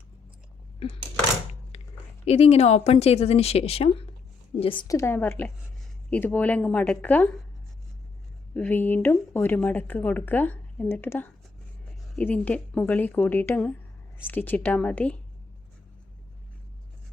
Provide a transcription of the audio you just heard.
ഇതിങ്ങനെ ഓപ്പൺ ചെയ്തതിന് ശേഷം ജസ്റ്റ് ഇതാ ഞാൻ പറഞ്ഞില്ലേ, ഇതുപോലെ അങ്ങ് മടക്കുക, വീണ്ടും ഒരു മടക്ക് കൊടുക്കുക. എന്നിട്ട് ഇതാ ഇതിന്റെ മുകളിൽ കൂടിയിട്ട് അങ്ങ് സ്റ്റിച്ചിട്ടാൽ മതി.